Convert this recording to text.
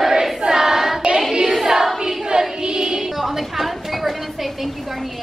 Larissa. Thank you, Selfie Cookie. So on the count of three, we're gonna say thank you, Garnier.